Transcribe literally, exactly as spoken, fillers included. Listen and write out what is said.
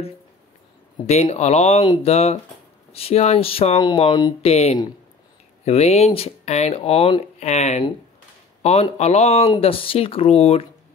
Then along the Xianshan mountain range and on and on along the Silk Road.